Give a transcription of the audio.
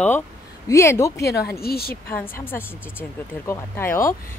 위에 높이는 한 20, 한 3, 4cm 정도 될 것 같아요.